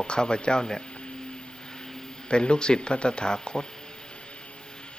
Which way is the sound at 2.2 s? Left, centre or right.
Left.